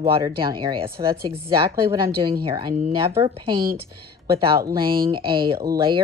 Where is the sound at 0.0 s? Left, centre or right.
Centre.